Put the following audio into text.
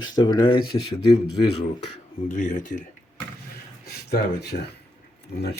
Вставляється сюди в движок, в двигатель. Ставиться.